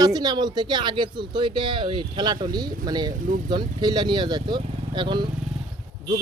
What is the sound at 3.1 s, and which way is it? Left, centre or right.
Speech, right.